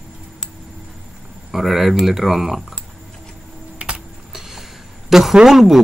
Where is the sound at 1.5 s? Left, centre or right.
Centre.